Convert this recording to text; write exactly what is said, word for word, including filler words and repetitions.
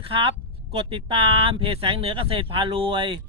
ครับ กดติดตามเพจแสงเหนือเกษตรพารวย